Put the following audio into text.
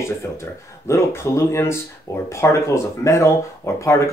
The filter. Little pollutants or particles of metal or particles